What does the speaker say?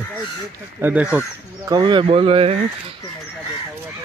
देखो कौवे बोल रहे हैं।